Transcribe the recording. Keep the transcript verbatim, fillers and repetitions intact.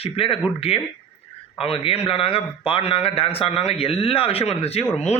She played a good game. அவங்க game விளாண்டாங்க, பாடினாங்க, dance ஆடினாங்க, எல்லா விஷயமும் இருந்துச்சு. ஒரு மூணு.